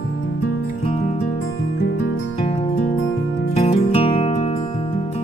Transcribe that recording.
(no speech)